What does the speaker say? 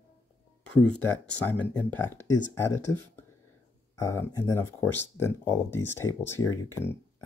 Prove that Simon impact is additive. And then, of course, then all of these tables here, you can